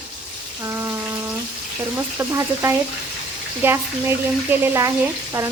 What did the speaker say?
तर मस्त भाजत आहेत. गॅस मीडियम केलेला आहे कारण.